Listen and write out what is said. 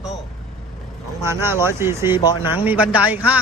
โต้2,500 ซีซีเบาะหนังมีบันไดข้าง